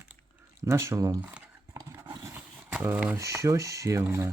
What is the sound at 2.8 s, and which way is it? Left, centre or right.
Speech, right.